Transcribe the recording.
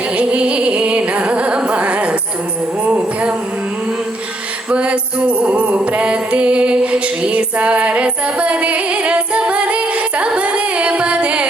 ನಮಸ್ತುಭ್ಯಂ ವಸುಪ್ರದೆ ಶ್ರೀಸಾರಸಪದೇ ರಸಪದೇ ಸಪದೇ ಪದೇ.